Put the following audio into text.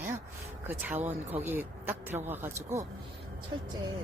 그 자원 거기 딱 들어가가지고 철제.